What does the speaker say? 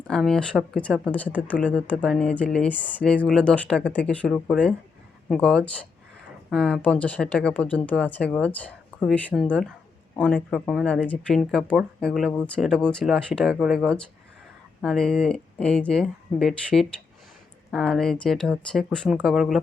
আমি আর সব কিছু আপনাদের সাথে তুলে ধরতে পারিনি। এই যে লেসগুলো 10 টাকা থেকে শুরু করে গজ 50-60 টাকা পর্যন্ত আছে গজ, খুবই সুন্দর, অনেক রকমের। আর এই যে প্রিন্ট কাপড়, এগুলো বলছি, এটা বলছিল 80 টাকা করে গজ। আর এই যে বেডশিট, আর এই যে এটা হচ্ছে কুশন কাভারগুলো।